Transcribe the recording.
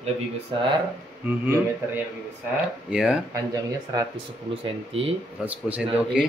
Lebih besar, diameternya lebih besar. Ya. Panjangnya 110 cm. 110 cm, oke. Ini